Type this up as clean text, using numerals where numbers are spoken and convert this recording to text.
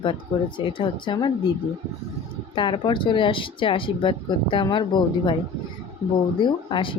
করেছে। এটা হচ্ছে আমার দিদি। তারপর চলে আসছে আশীর্বাদ করতে আমার বৌদি ভাই। বৌদিও আশীর্বাদ।